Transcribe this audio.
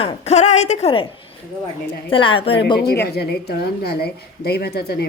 खरं आहे ते खरं आहे. सगळं वाढलेलं आहे. चला, बरं, बघून घ्या. बटाट्याची भाजी झाली, तळण झालंय, दही भाताचं.